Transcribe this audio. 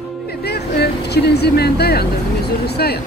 Bayaq fikrinizi mən dayandırdım, üzrlü sayın.